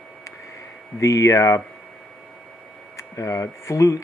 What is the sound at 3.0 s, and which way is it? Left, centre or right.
Speech, left.